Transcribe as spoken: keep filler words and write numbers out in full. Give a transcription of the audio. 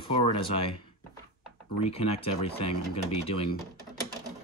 Forward, as I reconnect everything, I'm gonna be doing